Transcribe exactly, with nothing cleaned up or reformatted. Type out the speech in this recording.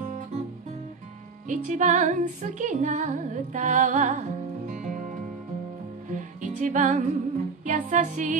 一番好きな歌は一番優しい。